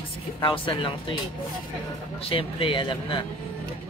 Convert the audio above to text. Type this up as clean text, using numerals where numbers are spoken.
1,000 lang to eh. Siyempre, alam na.